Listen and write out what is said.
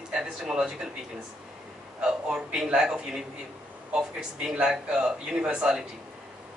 Epistemological weakness, or being lack of its being lack universality.